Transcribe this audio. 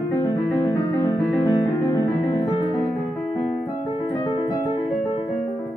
(no speech)